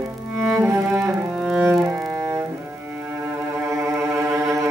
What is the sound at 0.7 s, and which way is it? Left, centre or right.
Cello, right.